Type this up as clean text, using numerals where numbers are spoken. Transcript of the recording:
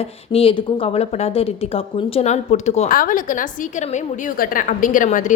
நீ எதுக்கும் கவலைப்படாத ரித்திகா, கொஞ்ச நாள் பொறுத்துக்கோ, அவளுக்கு நான் சீக்கிரமே முடிவு கட்டுறேன் அப்படிங்கிற மாதிரி.